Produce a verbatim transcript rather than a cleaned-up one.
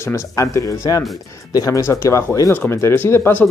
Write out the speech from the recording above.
Anteriores de Android. Déjame eso aquí abajo en los comentarios y de paso.